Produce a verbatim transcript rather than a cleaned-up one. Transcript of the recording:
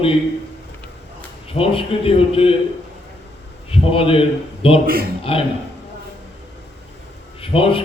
সংস্কৃতি হচ্ছে সমাজের দর্পণ, আয়না। সংস্কৃতি।